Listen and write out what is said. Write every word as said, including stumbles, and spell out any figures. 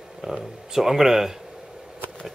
Um, so I'm gonna, I